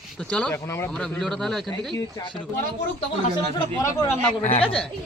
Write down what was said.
তো চলো আমরা ভিডিওটা তাহলে এখান থেকেই শুরু করি। কড়া করুক, তখন হাঁসের মাংসটা কড়া করে রান্না করবে, ঠিক আছে?